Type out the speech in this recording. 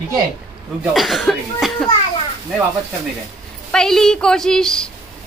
ठीक है, रुक जाओ, वापस करेंगे. नहीं, वापस करने का है. पहिली कोशिश.